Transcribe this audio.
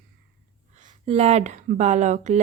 Lad বালক।